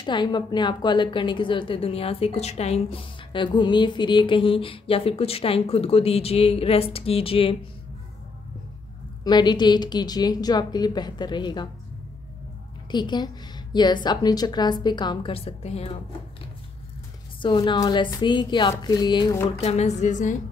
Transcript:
Time अपने आप को अलग करने की ज़रूरत है दुनिया से, कुछ टाइम घूमिए फिरिए कहीं, या फिर कुछ टाइम खुद को दीजिए, रेस्ट कीजिए, मेडिटेट कीजिए, जो आपके लिए बेहतर रहेगा। ठीक है, यस, अपने चक्रास पे काम कर सकते हैं आप। So now let's see कि आपके लिए और क्या मैसेजेस हैं।